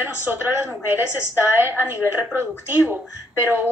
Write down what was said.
De nosotras las mujeres está a nivel reproductivo, pero